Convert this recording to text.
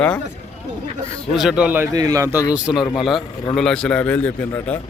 చూసేటోళ్ళు అయితే వీళ్ళంతా చూస్తున్నారు. మళ్ళా 2,50,000 చెప్పిండ్రట.